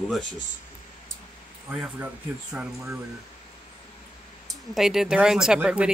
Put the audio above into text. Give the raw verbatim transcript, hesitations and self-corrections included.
Delicious. Oh yeah, I forgot the kids tried them earlier. They did their own like separate video.